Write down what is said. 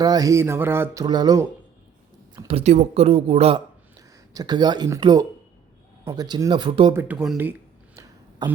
వారాహి నవరాత్రులలో ప్రతి ఒక్కరూ కూడా చక్కగా ఇంట్లో ఒక చిన్న ఫోటో పెట్టుకోండి.